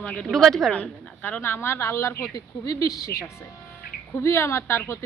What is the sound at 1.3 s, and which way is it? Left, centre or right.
A woman's voice, left.